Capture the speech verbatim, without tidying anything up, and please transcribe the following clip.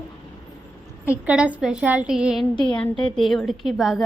ఇక్కడ స్పెషాలిటీ ఏంటి అంటే దేవుడికి బాగా.